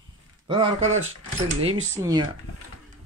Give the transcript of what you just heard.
Lan arkadaş sen neymişsin ya?